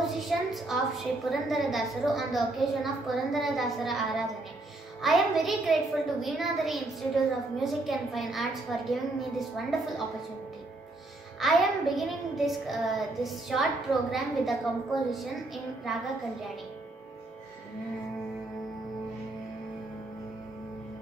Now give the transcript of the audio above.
Compositions of Sri Purandara Dasaru on the occasion of Purandara Dasara Aradhane. I am very grateful to Veenadhari Institute of Music and Fine Arts for giving me this wonderful opportunity. I am beginning this short program with a composition in Raga Kalyani.